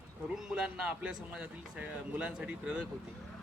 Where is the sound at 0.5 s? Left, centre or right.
Centre.